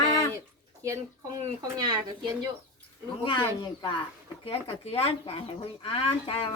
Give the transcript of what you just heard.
เขียนของยาก็เขียนอยู่ ของง่ายนี่ก็เขียนก็เขียนแต่ให้เพิ่นอ่านแต่